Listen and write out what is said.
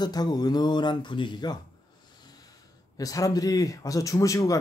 따뜻하고 은은한 분위기가 사람들이 와서 주무시고.